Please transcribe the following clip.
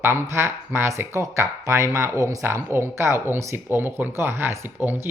ปั๊มพระมาเสร็จก็กลับไปมาองค์ 3 องค์ 9 องค์ 10 องค์บางคนก็ 50 องค์